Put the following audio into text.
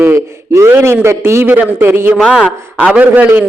ஏன் இந்த தீவிரம் தெரியுமா? அவர்களின்